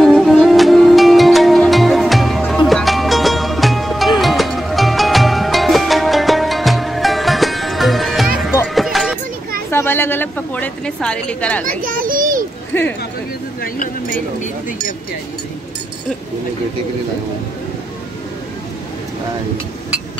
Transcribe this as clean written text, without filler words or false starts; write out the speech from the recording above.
सब अलग अलग पकौड़े इतने सारे लेकर आ गए। बेटे के लिए लाया हूँ।